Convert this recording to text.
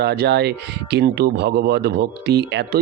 যায়, কিন্তু ভগবত ভক্তি এতই।